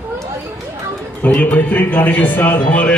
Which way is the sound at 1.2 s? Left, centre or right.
Centre.